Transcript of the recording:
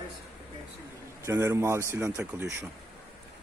Caner'in mavisiyle takılıyor şu an.